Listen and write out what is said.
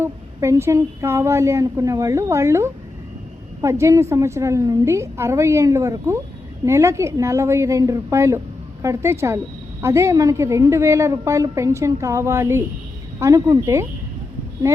Pension కావాలి అనుకున్న వాళ్ళు 18 సంవత్సరాల నుండి 60 ఏళ్ళ వరకు నెలకి 42 రూపాయలు కడితే చాలు. అదే మనకి 2000 రూపాయలు పెన్షన్ కావాలి అనుకుంటే.